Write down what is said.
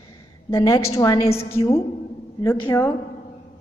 The next one is Q. Look here.